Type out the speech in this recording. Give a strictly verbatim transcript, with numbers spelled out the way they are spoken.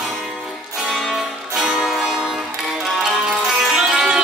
Vâng, kính thưa.